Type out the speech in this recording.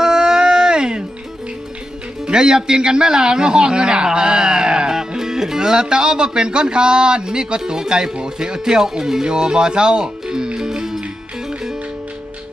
ย อย่าเหยียบตีนกันแม่ล่ะ มาฮ้องอยู่เนี่ย ละเต้าบ่เป็นคนคาน มีกดตูไก่ผู้สิเที่ยวอุ้มอยู่บ่เซา